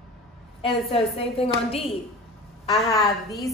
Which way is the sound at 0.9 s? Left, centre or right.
Centre.